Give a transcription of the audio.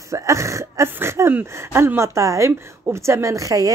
أفخم المطاعم وبثمن خيالي.